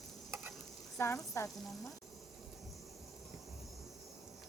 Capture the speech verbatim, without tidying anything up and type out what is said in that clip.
Kızarmış zaten onlar.